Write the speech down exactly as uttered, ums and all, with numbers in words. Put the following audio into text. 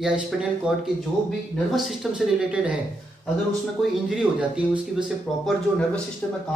या spinal cord की जो भी नर्वस सिस्टम से रिलेटेड है, अगर उसमें कोई इंजरी हो जाती है, उसकी वजह से प्रॉपर जो नर्वस सिस्टम में काम।